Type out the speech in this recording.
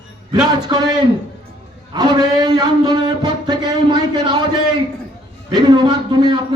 বিরাজ করেন। আমাদের এই আন্দোলনের পর থেকে এই মাইকের আওয়াজে বিভিন্ন মাধ্যমে।